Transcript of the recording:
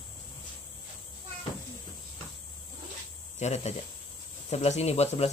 Coret aja. Sebelah sini, buat sebelah.